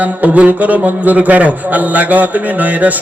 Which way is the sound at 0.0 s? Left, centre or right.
Right.